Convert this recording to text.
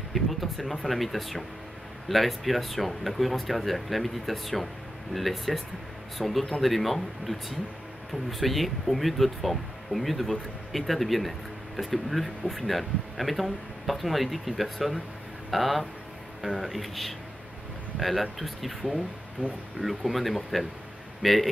Et potentiellement faire la méditation. La respiration, la cohérence cardiaque, la méditation, les siestes sont d'autant d'éléments, d'outils pour que vous soyez au mieux de votre forme, au mieux de votre état de bien-être. Parce que au final, admettons, partons dans l'idée qu'une personne est riche. Elle a tout ce qu'il faut pour le commun des mortels. Mais elle est